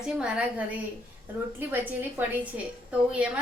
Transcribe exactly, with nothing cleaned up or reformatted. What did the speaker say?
આજે મારા ઘરે રોટલી બચેલી પડી છે, તો હું એમાં.